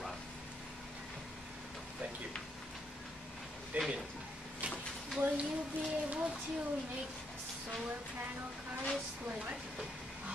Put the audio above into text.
Thank you. Damien. Will you be able to make solar panel cars like? What?